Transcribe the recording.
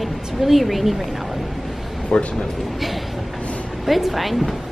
It's really rainy right now. Fortunately. But it's fine.